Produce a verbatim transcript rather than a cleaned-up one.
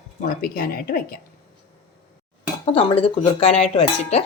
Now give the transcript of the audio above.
മുളപ്പിക്കാനായിട്ട് വയ്ക്കാം. അപ്പോൾ നമ്മളിത് കുതിർക്കാനായിട്ട് വെച്ചിട്ട്.